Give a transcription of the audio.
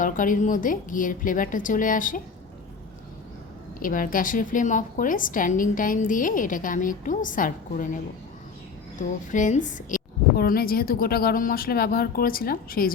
তরকারির মধ্যে ঘিয়ের ফ্লেভারটা চলে আসে। এবার গ্যাসের ফ্লেম অফ করে স্ট্যান্ডিং টাইম দিয়ে এটাকে আমি একটু সার্ভ করে নেব। তো ফ্রেন্ডস, ফোড়নে যেহেতু গোটা গরম মশলা ব্যবহার করেছিলাম, সেই